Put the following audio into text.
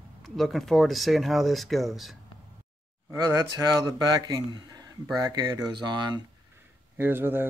Looking forward to seeing how this goes. Well, that's how the backing bracket goes on. Here's where the